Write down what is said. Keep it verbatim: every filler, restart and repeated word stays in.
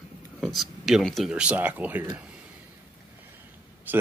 Let's get them through their cycle here.